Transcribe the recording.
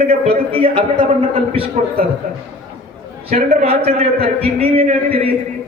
ಬದುಕಿಗೆ ಅರ್ಥವನ್ನು ಕಲ್ಪಿಸಿಕೊಡ್ತಾರೆ. ಶರಣರು ಬಹಳ ಚಂದ ಹೇಳ್ತಾರೆ. ಈಗ ನೀವೇನ್ ಹೇಳ್ತೀರಿ?